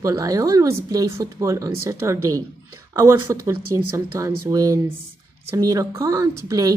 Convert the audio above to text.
I always play football on Saturday. Our football team sometimes wins. Samira can't play.